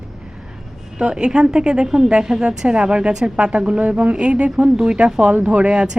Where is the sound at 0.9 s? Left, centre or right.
Right.